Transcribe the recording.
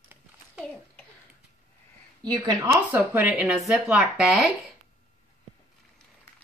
You can also put it in a Ziploc bag.